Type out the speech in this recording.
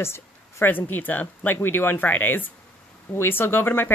Just frozen pizza like we do on Fridays. We still go over to my